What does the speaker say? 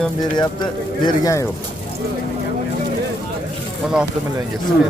Beryapti, bergan yo'q. 16 millionga.